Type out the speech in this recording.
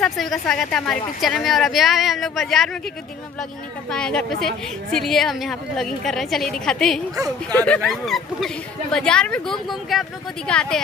आप सभी का स्वागत है हमारे यूट्यूब चैनल में। और अभी आए हम लोग बाजार में, क्योंकि दिन में ब्लॉगिंग नहीं कर पाए हैं घर पे से, इसीलिए हम यहाँ पे ब्लॉगिंग कर रहे हैं। चलिए दिखाते हैं बाजार में घूम घूम के आप लोग को दिखाते हैं।